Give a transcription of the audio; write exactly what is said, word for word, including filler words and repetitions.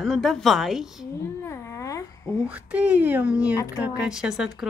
Ну давай. На. Ух ты, а мне какая сейчас открою.